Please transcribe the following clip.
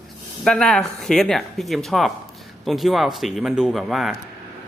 ด้านหน้าเคสเนี่ยพี่เกมชอบตรงที่ว่าสีมันดูแบบว่า